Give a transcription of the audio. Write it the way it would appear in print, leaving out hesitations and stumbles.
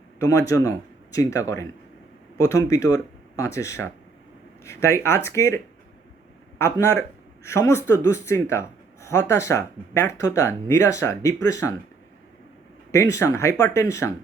তোমার জন্য চিন্তা করেন। প্রথম পিতর 5:7। তাই আজকের আপনার সমস্ত দুশ্চিন্তা, হতাশা, ব্যর্থতা, নিরাশা, depression, tension, hypertension.